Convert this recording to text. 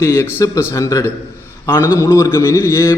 X plus 100 ஆனது முழு வர்க்கம் எனில் ஏ.